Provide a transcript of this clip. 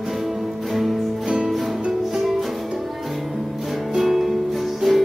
(no speech)